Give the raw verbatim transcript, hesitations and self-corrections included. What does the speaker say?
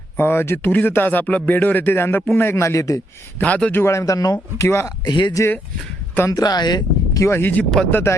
जे तुरीचं तास आपलं बेडवर येते, त्यानंतर पुन्हा एक नाली येते. हा जो जुगाड आहे मित्रांनो, किंवा हे जे तंत्र आहे किंवा ही जी पद्धत आहे.